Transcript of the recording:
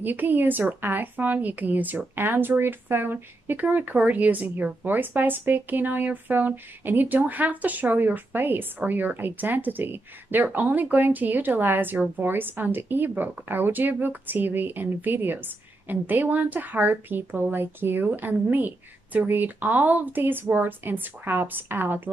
You can use your iPhone, you can use your Android phone, you can record using your voice by speaking on your phone, and you don't have to show your face or your identity. They're only going to utilize your voice on the ebook, audiobook, TV, and videos. And they want to hire people like you and me to read all of these words and scripts out.